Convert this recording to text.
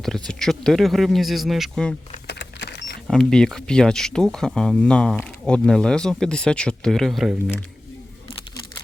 34 гривні зі знижкою. Бік 5 штук на одне лезо 54 гривні.